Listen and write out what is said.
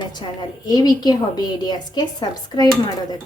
Channel AVK hobby ಐಡಿಯಾಸ್ಗೆ subscribe ಮಾಡೋದಕ್ಕೆ.